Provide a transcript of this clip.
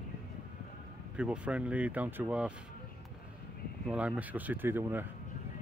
People friendly, down to earth. Not like Mexico City, they want to